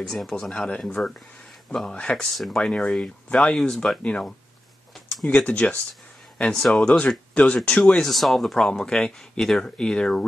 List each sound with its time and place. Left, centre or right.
0.1 s speech: centre
8.0 s speech: centre